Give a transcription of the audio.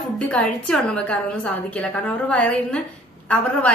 Food കഴിച്ച് വണ്ണം വെക്കാനൊന്നും സാധിക്കില്ല. കാരണം അവരുടെ വയറിൽ നിന്ന് അവരുടെ